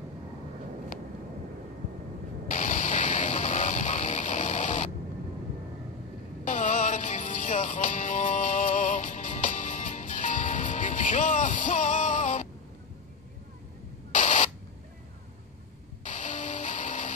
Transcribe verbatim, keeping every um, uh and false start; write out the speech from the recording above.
Φτιάχνω η πιο αθώα.